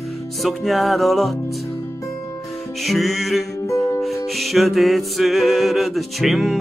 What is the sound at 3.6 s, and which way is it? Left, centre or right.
Music, left.